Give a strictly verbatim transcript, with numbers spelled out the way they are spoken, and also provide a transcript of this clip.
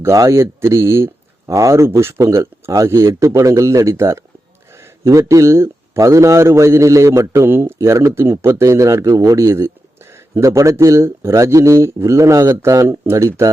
காயத்ரி, ஆறு புஷ்பங்கள் ஆகிய எட்டு படங்களில் நடித்தார். இவற்றில் பதினாறு வயதினிலே மட்டும் இருநூத்தி முப்பத்தைந்து நாட்கள் ஓடியது. இந்த படத்தில் ரஜினி வில்லனாகத்தான் நடித்தார்.